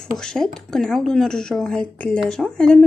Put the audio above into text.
Fourchette وكنعاودو نرجعوها للثلاجه على ما.